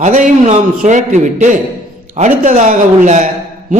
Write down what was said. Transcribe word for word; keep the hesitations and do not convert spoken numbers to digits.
அதையும் நாம் சுழற்றிவிட்டு அடுத்ததாக உள்ள.